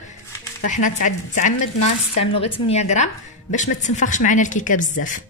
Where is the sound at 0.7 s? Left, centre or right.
Centre.